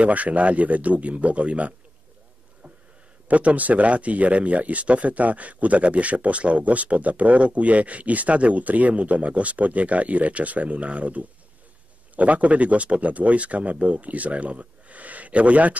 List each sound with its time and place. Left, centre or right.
0.0 s speech: right
3.3 s speech: right